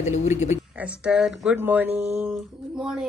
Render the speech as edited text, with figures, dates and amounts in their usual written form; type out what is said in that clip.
ಊರಿಗೆ. Esther, good morning. Good morning.